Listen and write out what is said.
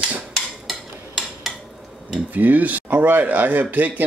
Infuse. All right, I have taken